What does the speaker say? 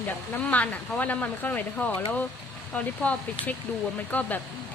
แบบน้ำมันอ่ะเพราะว่าน้ำมันมันเข้าไปในท่อแล้วตอนที่พ่อไปเช็คดูมันก็แบบ